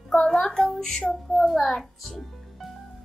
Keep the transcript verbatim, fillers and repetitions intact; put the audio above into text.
Coloca o chocolate.